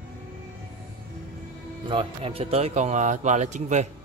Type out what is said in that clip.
Rồi em sẽ tới con 309V.